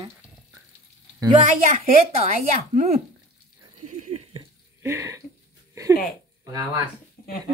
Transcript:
Yo ayahe to, ayahmu. Kayak Pengawas.